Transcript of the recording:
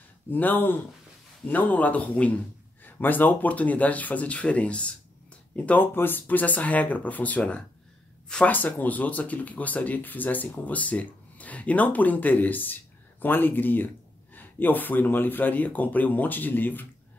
Não no lado ruim, mas na oportunidade de fazer diferença. Então eu pus essa regra para funcionar. Faça com os outros aquilo que gostaria que fizessem com você. E não por interesse, com alegria. E eu fui numa livraria, comprei um monte de livro.